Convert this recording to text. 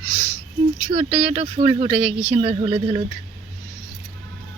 ছোট ছোট ফুল ফুটেছে, কি সুন্দর হলুদ হলুদ।